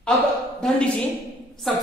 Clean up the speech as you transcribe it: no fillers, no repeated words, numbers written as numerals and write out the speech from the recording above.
अब ध्यान दीजिए, सबसे।